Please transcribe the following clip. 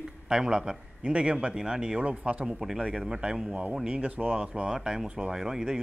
Time locker. இந்த game பார்த்தீங்கன்னா நீங்கள் எவ்வளோ ஃபாஸ்ட்டாக மூவ் பண்ணுறீங்களோ அதுக்கேற்ற மாதிரி டைம் மூவ் ஆகும். நீங்கள் ஸ்லோவாக ஸ்லோவாக டைமும் ஸ்லோவாகிரும். இதை.